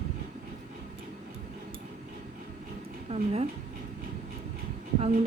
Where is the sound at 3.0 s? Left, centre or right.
Right.